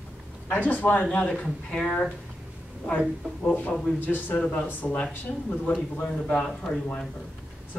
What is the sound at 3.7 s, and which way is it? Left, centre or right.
Speech, centre.